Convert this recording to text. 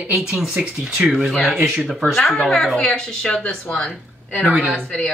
1862 is when they issued the first $2 bill. I don't remember if we actually showed this one in our last video.